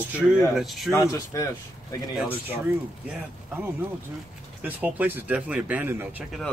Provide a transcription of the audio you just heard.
True, yeah. That's true. Not just fish. They can eat other stuff. That's true. Yeah, I don't know, dude. This whole place is definitely abandoned, though. Check it out.